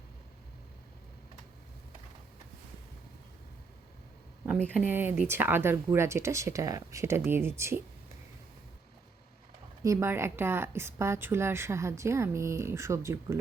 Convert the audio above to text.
আমি এখানে দিচ্ছি আদার গুঁড়া যেটা, সেটা দিয়ে দিচ্ছি। এবার একটা স্পাচুলার সাহায্যে আমি সবজিগুলো।